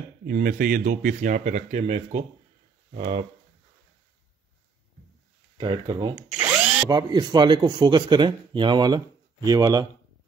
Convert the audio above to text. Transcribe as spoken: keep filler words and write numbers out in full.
इनमें से ये दो पीस यहाँ पे रख के मैं इसको टाइट कर रहा हूँ। अब आप इस वाले को फोकस करें, यहाँ वाला, ये वाला।